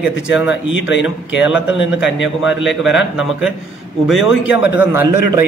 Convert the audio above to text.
എത്തിച്ചേർന്ന ഈ ട്രെയിനും കേരളത്തിൽ നിന്ന് കന്യാകുമാരിയിലേക്ക് വരാൻ നമുക്ക് ഉപയോഗിക്കാൻ പറ്റുന്ന നല്ലൊരു ട്രെയിൻ.